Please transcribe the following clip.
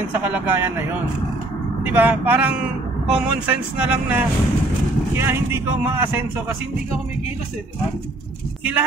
Sa kalagayan na yon. 'Di ba? Parang common sense na lang na kaya hindi ka umaasenso kasi hindi ka kumikilos eh, di ba? Kailangan